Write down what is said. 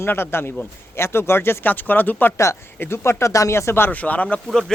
ওড়নাটার দামই বোন, এত গর্জিয়াস কাজ করা দুপাট্টা, এই দুপাট্টার দামই আছে 1200। আর আমরা পুরো।